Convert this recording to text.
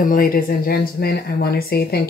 Ladies and gentlemen, I want to say thank